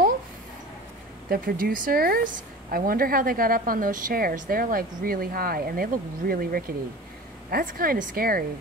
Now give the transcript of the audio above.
The producers. I wonder how they got up on those chairs. They're like really high and they look really rickety. That's kind of scary.